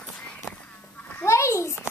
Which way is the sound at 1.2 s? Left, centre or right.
Left.